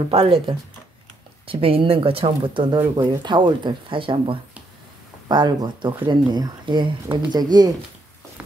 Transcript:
빨래들 집에 있는 거 전부 또 널고요. 타월들 다시 한번 빨고 또 그랬네요. 예, 여기저기.